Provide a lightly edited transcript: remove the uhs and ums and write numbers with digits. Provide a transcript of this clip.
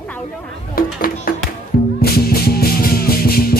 Đầu vô hả?